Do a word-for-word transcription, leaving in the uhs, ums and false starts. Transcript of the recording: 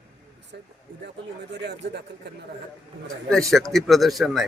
साहेब, उद्या आपण उमेदवारी अर्ज दाखल करणार आहात. नाही, शक्ती प्रदर्शन नाही.